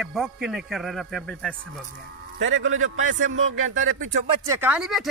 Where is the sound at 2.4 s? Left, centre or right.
Right.